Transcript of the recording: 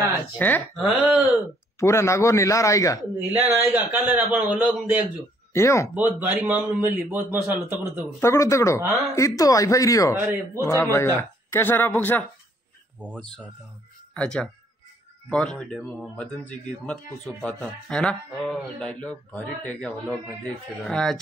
हैं? हाँ। पूरा नागौर ने हिलार आयगा। हिलान आयगा, कल अपन व्लॉग में देखजो। यूं? बहुत भारी मामलो मिली, बहुत मसालो तगड़ो तगड़ो। तगड़ो तगड़ो? हाँ। इतो हाई फाई रियो। अरे, पूछो। वाह भाई वाह। कैसा रहा पुगसा? बहुत ज्यादा। अच्छा। और? डेमो, डेमो, मदन जी की मत पूछो बातां। है ना? ओ, डायलॉग भारी टेक्या व्लॉग में देख। अच्छा।